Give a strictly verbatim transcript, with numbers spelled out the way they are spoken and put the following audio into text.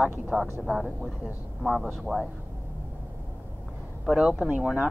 Talks about it with his marvelous wife. But openly, we're not.